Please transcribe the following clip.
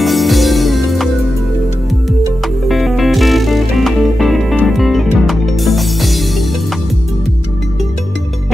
(no speech)